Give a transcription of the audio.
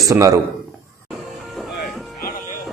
చేస్తున్నారు.